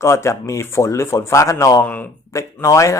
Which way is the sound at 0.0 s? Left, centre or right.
Left.